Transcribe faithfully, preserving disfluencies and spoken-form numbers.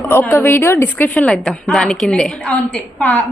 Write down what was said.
ఒక video description లో ఇద్దాం దాని కిందే. అంతే. పా-